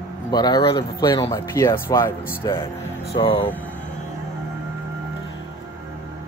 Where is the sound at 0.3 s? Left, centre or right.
Centre.